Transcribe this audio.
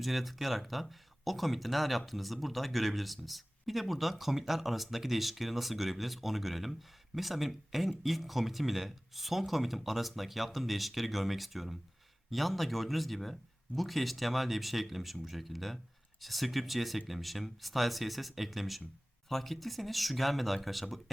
Üzerine tıklayarak da o commit'te neler yaptığınızı burada görebilirsiniz. Bir de burada commit'ler arasındaki değişiklikleri nasıl görebiliriz, onu görelim. Mesela benim en ilk commit'im ile son commit'im arasındaki yaptığım değişiklikleri görmek istiyorum. Yanda gördüğünüz gibi book HTML diye bir şey eklemişim bu şekilde. İşte script.js eklemişim, style CSS eklemişim. Fark ettiyseniz şu gelmedi arkadaşlar. Bu.